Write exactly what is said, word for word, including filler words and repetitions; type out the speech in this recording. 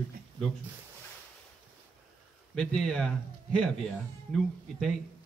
Luksus. Men det er her, vi er nu i dag.